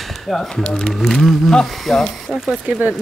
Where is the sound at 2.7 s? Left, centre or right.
Right.